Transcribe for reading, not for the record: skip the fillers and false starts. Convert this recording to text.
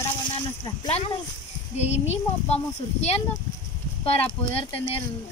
Abonar nuestras plantas, de ahí mismo vamos surgiendo para poder tener.